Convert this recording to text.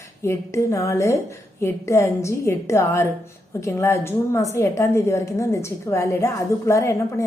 848586. ஓகேங்களா? ஜூன் மாதம் 8ஆம் தேதி வரைக்கும் தான் இந்த செக் வேலிடு. அதுக்குள்ளார என்ன பண்ணி.